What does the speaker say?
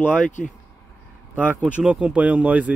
Like, tá? Continua acompanhando nós aí.